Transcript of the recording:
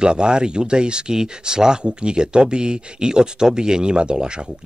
Glavari judejski slahu knjige Tobiji i od Tobije njima dolašahu.